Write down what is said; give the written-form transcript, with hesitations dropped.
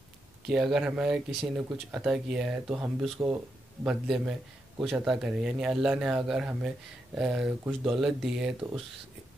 कि अगर हमें किसी ने कुछ अता किया है तो हम भी उसको बदले में कुछ अता करें। यानी अल्लाह ने अगर हमें कुछ दौलत दी है तो उस।